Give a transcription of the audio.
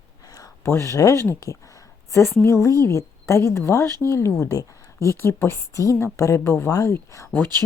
Пожежники – це сміливі та відважні люди, які постійно перебувають в очікуванні.